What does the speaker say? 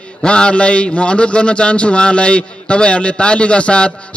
उहाँहरूलाई म अनुरोध गर्न चाहन्छु, उहाँहरूलाई तपाईँहरूले तालीका साथ।